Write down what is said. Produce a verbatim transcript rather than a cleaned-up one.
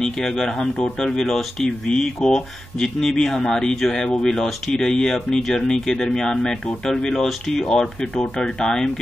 कि अगर हम total velocity v को, जितनी भी हमारी जो है वो वेलोसिटी रही है अपनी जर्नी के दरमियान में, टोटल वेलोसिटी और फिर टोटल टाइम।